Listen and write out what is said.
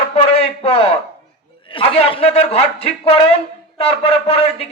পরেই পর। আগে আপনাদের ঘর ঠিক করেন, তারপরে পরের দিকে।